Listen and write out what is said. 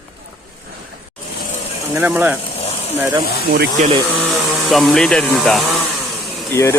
അങ്ങനെ നമ്മളെ മരം മുറിക്കല് കംപ്ലീറ്റ് ആയിട്ടാ. ഈ ഒരു.